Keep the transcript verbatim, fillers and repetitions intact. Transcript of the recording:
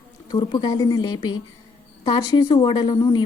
తూర్పుగాలిని లేపి తర్షీషు ఓడలను.